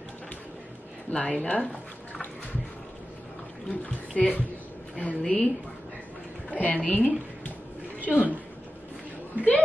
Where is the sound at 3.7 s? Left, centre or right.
Left.